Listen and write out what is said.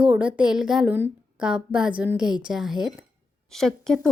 थोडं तेल घालून काप भाजून घ्यायचे आहेत. शक्यतो.